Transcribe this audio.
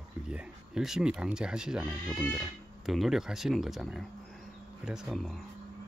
그게 열심히 방제하시잖아요. 그분들은 더 노력하시는 거잖아요. 그래서 뭐.